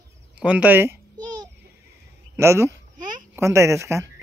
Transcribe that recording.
कोणता आहे दादू? कोणता आहे त्याचं कान?